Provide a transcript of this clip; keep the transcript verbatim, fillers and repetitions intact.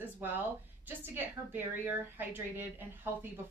As well, just to get her barrier hydrated and healthy before.